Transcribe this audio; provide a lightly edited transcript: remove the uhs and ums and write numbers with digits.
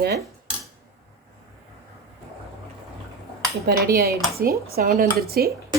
இப்போ ரெடி ஆயிடுச்சு, சவுண்ட் வந்துருச்சு.